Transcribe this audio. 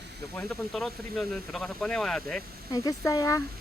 여보 핸드폰 떨어뜨리면은 들어가서 꺼내와야 돼. 알겠어요.